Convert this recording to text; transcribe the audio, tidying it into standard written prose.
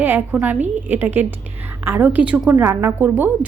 এখন আমি এটাকে আরও কিছুক্ষণ রান্না করব।